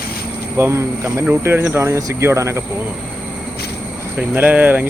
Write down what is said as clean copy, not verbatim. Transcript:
അപ്പം company duty കഴിഞ്ഞിട്ടാണ് ഞാൻ സ്വിഗ്ഗി ഓടാനൊക്കെ പോകുന്നത്. അപ്പോൾ ഇന്നലെ ഭയങ്കര